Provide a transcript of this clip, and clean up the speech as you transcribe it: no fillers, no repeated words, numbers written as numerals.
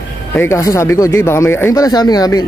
Eh kaso sabi ko, Jay, baka may, ayun pala sabi,